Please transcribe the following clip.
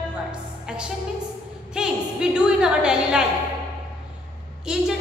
Words. Action means things we do in our daily life. Each and